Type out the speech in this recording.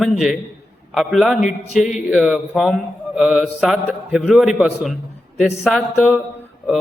म्हणजे आपला नीटचे फॉर्म 7 फेब्रुवारीपासून ते 7.